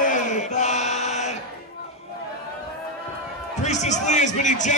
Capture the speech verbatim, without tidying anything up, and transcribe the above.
Five. Priestess Lee has been ejected.